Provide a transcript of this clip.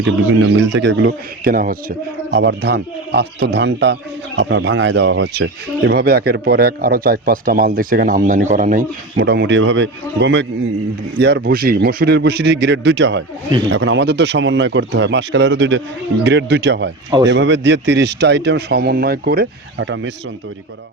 বিভিন্ন মিল থেকে এগুলো কেনা হচ্ছে। আবার ধান, আস্ত ধানটা আপনার ভাঙায় দেওয়া হচ্ছে। এভাবে একের পর এক আরও 4-5টা মাল দেখছি এখানে আমদানি করা নেই। মোটামুটি এভাবে গমে ইয়ার ভুসি, মসুরের ভুসির গ্রেড দুইটা হয়। এখন আমাদের তো সমন্বয় করতে হয়, মাসকালেরও দুইটা গ্রেড দুইটা হয়। এভাবে দিয়ে 30টা আইটেম সমন্বয় করে একটা মিশ্রণ তৈরি করা।